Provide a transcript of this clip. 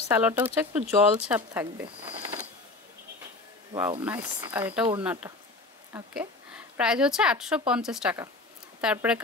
সালোয়ারটা হচ্ছে একটু জল ছাপ থাকবে। Wow nice. আর এটা ওড়নাটা। ওকে, প্রাইস হচ্ছে 850 টাকা। তারপরে।